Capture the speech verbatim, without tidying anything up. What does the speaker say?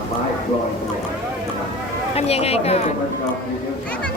ไม้ลอยไปแล้วนะครับ ทำยังไงก่อน ก็